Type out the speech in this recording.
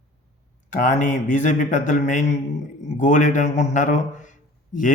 కానీ బీజేపీ పెద్దలు main goal ఏంటనుకుంటున్నారు? ఏ